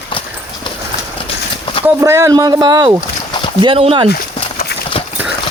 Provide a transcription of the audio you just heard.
Cobra yan mga kabahaw. Diyan unan.